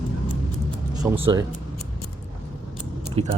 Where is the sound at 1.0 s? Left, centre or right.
Centre.